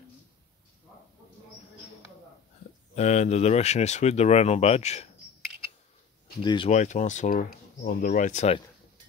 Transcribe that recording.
And the direction is with the Renault badge. These white ones are on the right side.